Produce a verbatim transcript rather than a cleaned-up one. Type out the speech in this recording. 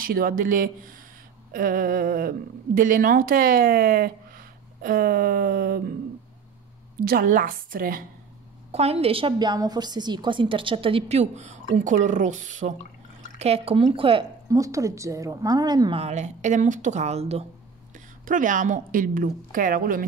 Ha delle, eh, delle note eh, giallastre. Qua invece abbiamo, forse sì, qua si intercetta di più un color rosso, che è comunque molto leggero, ma non è male ed è molto caldo. Proviamo il blu, che era quello che mi